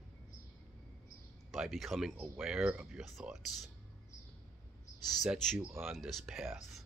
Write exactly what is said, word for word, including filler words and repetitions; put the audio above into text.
By becoming aware of your thoughts, sets you on this path.